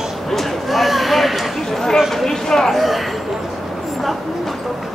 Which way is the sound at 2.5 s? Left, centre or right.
Centre.